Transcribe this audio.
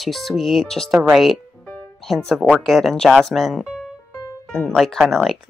Too sweet, just the right hints of orchid and jasmine and like kind of like